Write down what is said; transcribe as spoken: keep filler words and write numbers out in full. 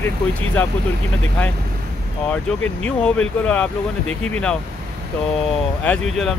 कोई चीज़ आपको तुर्की में दिखाएं और जो कि न्यू हो बिल्कुल और आप लोगों ने देखी भी ना हो। तो एज़ यूजुअल हम।